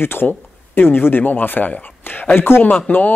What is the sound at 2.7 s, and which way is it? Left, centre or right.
Speech, left.